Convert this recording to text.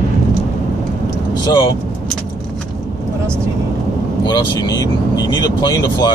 So, what else do you need? What else you need? You need a plane to fly.